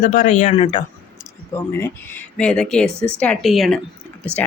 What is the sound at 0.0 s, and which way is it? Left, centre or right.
Speech, left.